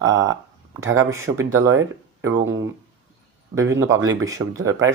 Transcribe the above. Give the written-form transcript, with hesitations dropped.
ঢাকা বিশ্ববিদ্যালয়ের এবং বিভিন্ন পাবলিক বিশ্ববিদ্যালয় প্রায়।